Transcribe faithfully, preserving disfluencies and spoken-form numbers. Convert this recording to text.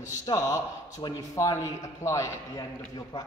The start to when you finally apply it at the end of your practice.